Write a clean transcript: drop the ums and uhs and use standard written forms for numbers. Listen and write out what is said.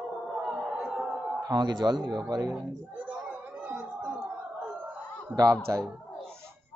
আমাকে জল দিবে পরে গেলে ডাব চাইবে।